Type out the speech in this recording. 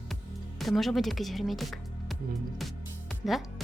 То може бути якийсь герметик? Мгм. Да?